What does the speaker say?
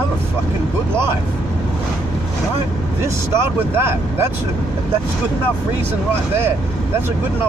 Have a fucking good life. Right? Just start with that. That's good enough reason right there. That's a good enough